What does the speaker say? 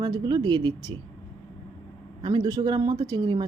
মাছগুলো দিয়ে দিচ্ছি। আমি 200 গ্রাম মতো চিংড়ি মাছ।